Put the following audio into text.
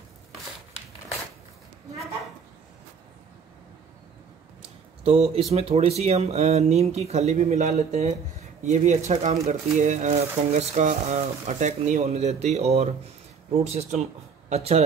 तो इसमें थोड़ी सी हम नीम की खली भी मिला लेते हैं, ये भी अच्छा काम करती है, फंगस का अटैक नहीं होने देती और रूट सिस्टम अच्छा।